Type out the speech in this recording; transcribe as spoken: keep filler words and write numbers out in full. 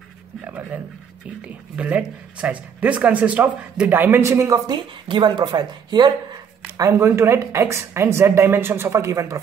Double L E T, billet size. This consists of the dimensioning of the given profile. Here I am going to write X and Z dimensions of a given profile.